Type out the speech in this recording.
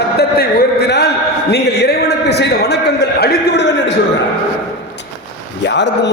சத்தத்தை உயர்த்தினால் நீங்கள் இறைவனுக்கு செய்த வணக்கங்கள் அழித்து விடுவேன் என்று சொல்கிறார். யாருக்கு?